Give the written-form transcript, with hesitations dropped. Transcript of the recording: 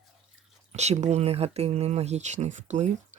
Чи був негативний магічний вплив?